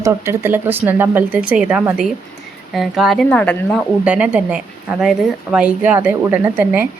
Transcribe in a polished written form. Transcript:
തൊട്ടടുത്തുള്ള കൃഷ്ണന്റെ അമ്പലത്തിൽ ചെയ്താൽ മതി. കാര്യം നടന്ന ഉടനെ തന്നെ, അതായത് വൈകാതെ ഉടനെ തന്നെ.